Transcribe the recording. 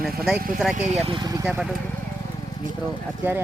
અને સદાય ખુશ રાખે એવી આપની શુભેચ્છા પાઠવું છું. મિત્રો, અત્યારે.